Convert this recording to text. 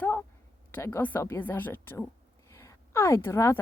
to, czego sobie zażyczył. I'd rather